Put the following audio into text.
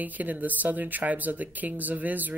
In the southern tribes of the kings of Israel.